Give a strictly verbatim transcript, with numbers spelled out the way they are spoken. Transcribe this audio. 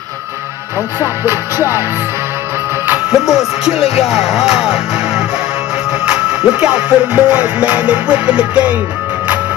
On top of the charts. The boys killing y'all hard. Look out for the boys, man. They ripping the game.